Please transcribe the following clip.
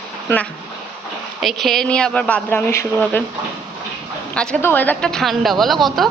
না, এই খেয়ে নিয়ে আবার বাদরামি শুরু হবে। আজকে তো ওয়েদারটা ঠান্ডা, বলো কত।